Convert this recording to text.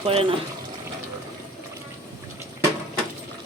করে না।